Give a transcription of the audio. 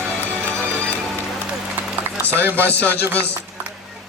Sayın Başsavcımız.